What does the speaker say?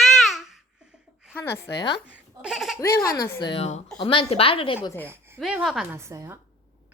화났어요? 왜 화났어요? 엄마한테 말을 해보세요. 왜 화가 났어요?